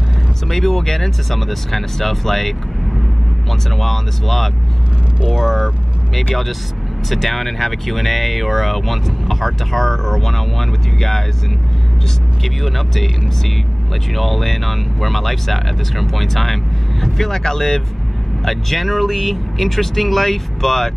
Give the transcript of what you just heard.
So maybe we'll get into some of this kind of stuff like once in a while on this vlog, or maybe I'll just sit down and have a Q&A or a heart-to-heart or a one-on-one with you guys and just give you an update and let you all in on where my life's at at this current point in time. I feel like I live a generally interesting life, but